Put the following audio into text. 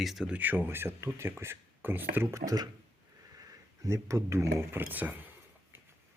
Лізти до чогось. А тут якось конструктор не подумав про це.